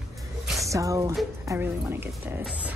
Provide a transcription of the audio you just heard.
So I really want to get this.